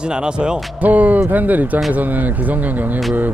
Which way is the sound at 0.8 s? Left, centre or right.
Right.